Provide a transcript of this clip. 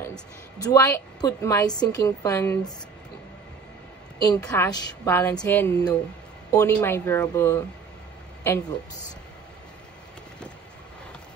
Do I put my sinking funds in cash balance here? No, only my variable envelopes.